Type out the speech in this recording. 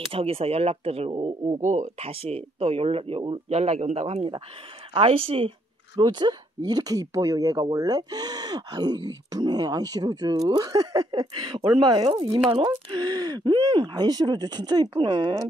저기서 연락들을 오고 다시 또 연락이 온다고 합니다. 아이시 로즈? 이렇게 이뻐요 얘가 원래. 아유 이쁘네 아이시 로즈. 얼마예요? 2만원? 아이시 로즈 진짜 이쁘네.